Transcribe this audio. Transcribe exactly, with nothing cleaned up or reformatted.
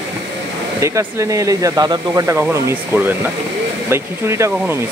Dacres লেনে এলেই যা দাদার দোকানটা কখনো মিস করবেন না, বা এই খিচুড়িটা কখনো মিস।